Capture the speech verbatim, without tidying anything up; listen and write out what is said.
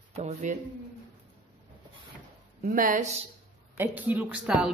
Estão a ver? Mas aquilo que está ali.